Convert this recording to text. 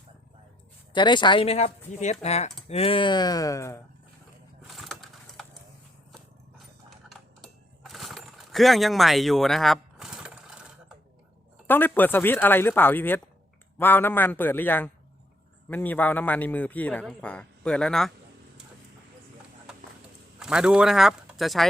จะได้ใช้ไหมครับพี่เพชรนะฮะเออ เครื่องยังใหม่อยู่นะครับ ต้องได้เปิดสวิตช์อะไรหรือเปล่าพี่เพชร วาล์วน้ำมันเปิดหรือยัง มันมีวาล์วน้ำมันในมือพี่นะข้างขวา เปิดแล้วเนาะ มาดูนะครับ จะใช้